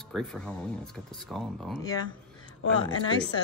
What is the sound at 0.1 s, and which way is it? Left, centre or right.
A woman's voice, centre.